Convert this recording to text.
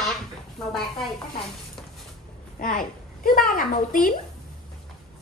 Màu bạc đây các bạn. Rồi, thứ ba là màu tím.